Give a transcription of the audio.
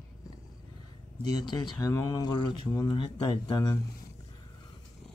네가 제일 잘 먹는 걸로 주문을 했다, 일단은.